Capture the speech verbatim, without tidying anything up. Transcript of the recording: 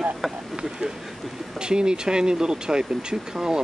Teeny tiny little type in two columns.